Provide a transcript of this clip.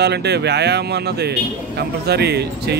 అంటే వ్యాయామం అన్నది కంపల్సరీ.